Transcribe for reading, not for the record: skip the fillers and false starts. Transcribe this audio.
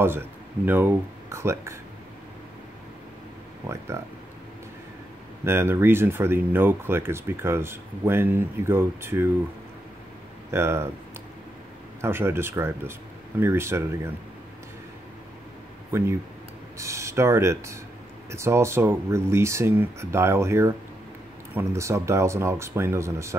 It, no click, like that. And the reason for the no click is because when you go to, how should I describe this? Let me reset it again. When you start it, it's also releasing a dial here, one of the subdials, and I'll explain those in a second.